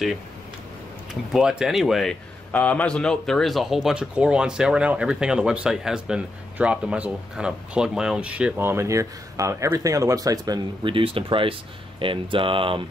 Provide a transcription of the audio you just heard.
But anyway, I might as well note there is a whole bunch of Koruh on sale right now. Everything on the website has been dropped. I might as well kind of plug my own shit while I'm in here. Everything on the website's been reduced in price, and